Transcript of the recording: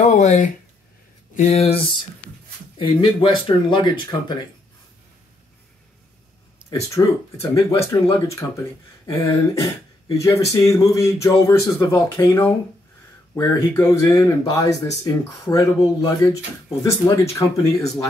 Stowaway is a Midwestern luggage company. It's true. It's a Midwestern luggage company. And did you ever see the movie Joe versus the Volcano, where he goes in and buys this incredible luggage? Well, this luggage company is like